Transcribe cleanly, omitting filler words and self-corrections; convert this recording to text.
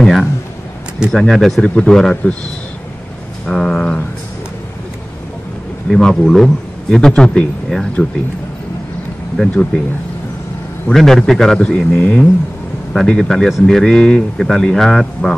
Sisanya ada 1.250 itu cuti ya, cuti dan cuti ya. Kemudian dari 300 ini tadi kita lihat sendiri, kita lihat bahwa